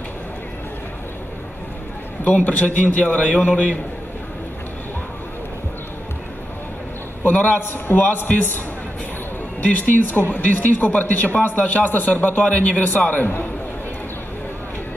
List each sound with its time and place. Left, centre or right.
2.2 s speech: left
3.3 s a man's voice: right
7.7 s speech: left
9.6 s speech: left